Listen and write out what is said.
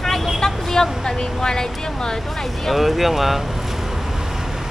Hai công tắc riêng, tại vì ngoài này riêng mà chỗ này riêng. Ừ, riêng mà.